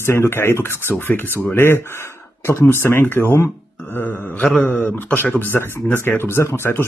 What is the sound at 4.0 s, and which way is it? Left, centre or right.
Speech, left.